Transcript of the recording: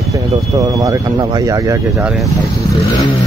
हैं दोस्तों, और हमारे खन्ना भाई आगे आगे जा रहे हैं साइकिल से।